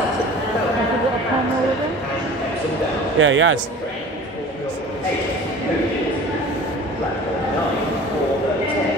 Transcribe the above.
Has he got a camera with him? Yeah, he has.